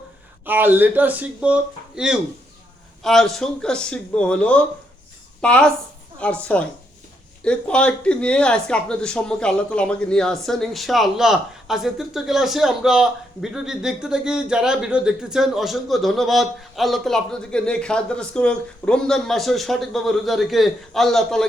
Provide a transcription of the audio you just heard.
আর letter শিখব you, আর সংখ্যা শিখব হলো 5 আর 6। এই কয়েকটি নিয়ে আজকে আপনাদের সম্মুখে আল্লাহ তাআলা আমাকে নিয়ে আসছেন ইনশাআল্লাহ। আজকে তৃতীয় ক্লাসে আমরা ভিডিওটি দেখতে থাকি। যারা ভিডিও দেখতেছেন অসংখ্য ধন্যবাদ। আল্লাহ তাআলা আপনাদেরকে নেক হায়াত দারাজ করুক। রমজান মাসে সঠিকভাবে রোজা রেখে আল্লাহ তাআলা।